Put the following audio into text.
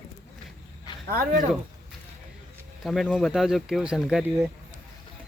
જો, કમેન્ટમાં બતાવજો કેવું શણગાર્યું હોય.